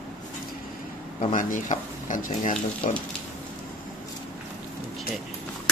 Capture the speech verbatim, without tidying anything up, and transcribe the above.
ประมาณนี้ครับ การใช้งานเบื้องต้น โอเค